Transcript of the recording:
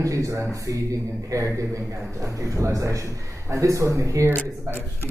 Around feeding and caregiving and utilisation. And this one here is about the